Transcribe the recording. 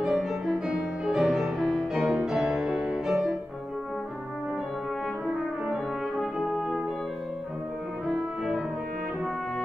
(no speech)